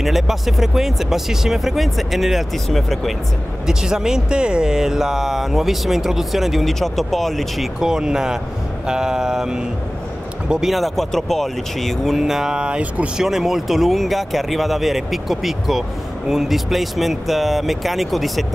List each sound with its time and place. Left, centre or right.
0.0 s speech: centre
3.6 s speech: centre
8.8 s vehicle: centre
10.5 s speech: centre
13.2 s speech: centre